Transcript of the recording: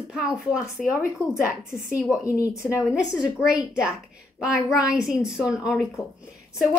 Powerful Ask the Oracle deck to see what you need to know. And this is a great deck by Rising Sun Oracle. So